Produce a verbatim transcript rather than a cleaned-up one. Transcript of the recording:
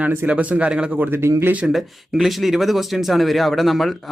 സിലബസും കാര്യങ്ങളൊക്കെ കൊടുത്തിട്ട് ഇംഗ്ലീഷ് ഉണ്ട്. ഇംഗ്ലീഷിൽ ഇരുപത് ക്വസ്റ്റ്യൻസ് ആണ് വരിക. അവിടെ നമ്മൾ.